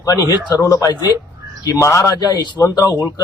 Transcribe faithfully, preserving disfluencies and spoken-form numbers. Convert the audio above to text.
लोकांनी हेच ठरवलं पाहिजे की महाराजा यशवंतराव होळकर.